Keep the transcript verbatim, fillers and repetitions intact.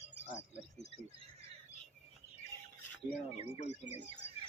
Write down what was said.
હા, એટલે.